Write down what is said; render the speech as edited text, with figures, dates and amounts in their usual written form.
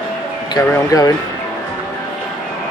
And carry on going.